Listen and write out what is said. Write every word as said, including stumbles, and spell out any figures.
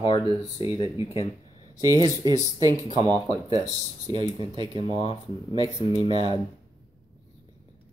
Hard to see that you can see his, his thing can come off like this. See how you can take him off? And it makes me mad.